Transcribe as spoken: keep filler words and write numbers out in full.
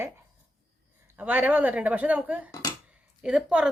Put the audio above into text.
വര വന്നിട്ടുണ്ട്. പക്ഷെ നമുക്ക് ഇത് പുറത്ത്.